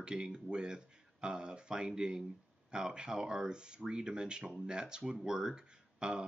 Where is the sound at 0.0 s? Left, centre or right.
Centre.